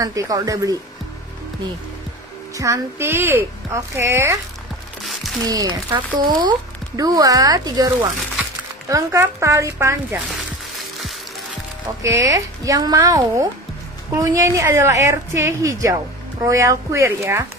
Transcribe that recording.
Nanti kalau udah beli. Nih, cantik. Oke. Nih, 1, 2, 3 ruang. Lengkap tali panjang. Oke, yang mau, cluenya ini adalah RC hijau, Royal Queer ya.